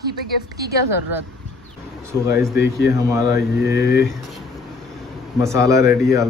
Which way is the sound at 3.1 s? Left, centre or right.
Centre.